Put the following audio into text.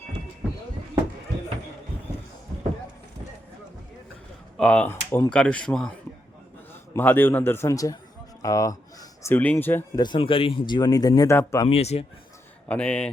આ ઓમકારેશ્વર મહાદેવના દર્શન છે. આ શિવલિંગ છે. દર્શન કરી જીવનની ધન્યતા પામીએ છીએ અને.